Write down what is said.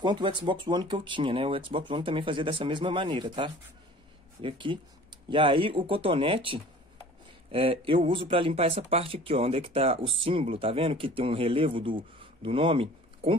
Quanto o Xbox One que eu tinha, né? O Xbox One também fazia dessa mesma maneira, tá? E aqui. E aí o cotonete eu uso para limpar essa parte aqui, ó, onde é que tá o símbolo, tá vendo? Que tem um relevo do nome. Com